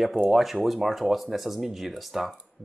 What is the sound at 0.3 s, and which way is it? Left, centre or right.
A man's voice, centre.